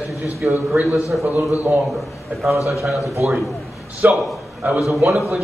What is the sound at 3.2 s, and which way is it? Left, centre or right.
Speech, right.